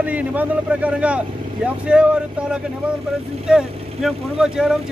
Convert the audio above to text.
ఈ నిబంధనల ప్రకారంగా ఎఫ్సిఐ వారి తాలూకా నిబంధనలు పరిశీలిస్తే మేము కొనుగోలు చేయడం.